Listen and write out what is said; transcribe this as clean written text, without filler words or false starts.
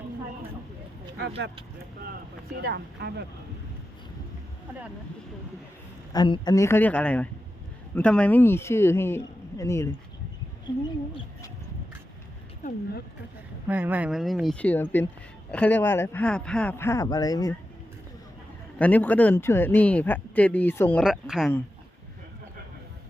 เอาแบบ สีดำเอาแบบ เขาเรียกอะไรนะ อันนี้เขาเรียกอะไรไหม มันทำไมไม่มีชื่อให้อันนี้เลย ไม่มันไม่มีชื่อมันเป็นเขาเรียกว่าอะไรภาพอะไรไม่ ตอนนี้ผมก็เดินช่วยนี่พระเจดีย์ทรงระฆัง